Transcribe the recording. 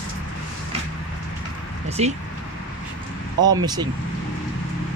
You see? All missing.